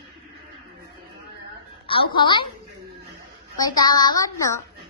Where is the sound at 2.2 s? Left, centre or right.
Centre.